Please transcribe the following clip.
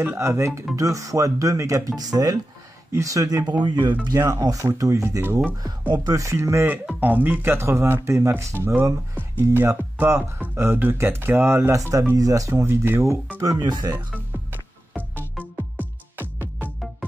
Avec 2 x 2 mégapixels. Il se débrouille bien en photo et vidéo. On peut filmer en 1080p maximum. Il n'y a pas de 4K. La stabilisation vidéo peut mieux faire.